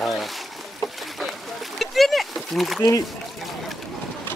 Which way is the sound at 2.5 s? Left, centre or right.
Centre.